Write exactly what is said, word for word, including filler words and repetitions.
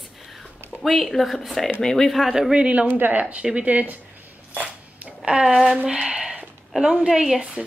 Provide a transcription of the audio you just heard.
We look at the state of me. We've had a really long day actually. We did um, a long day yesterday.